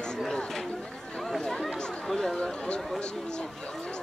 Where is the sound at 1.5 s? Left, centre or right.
Centre.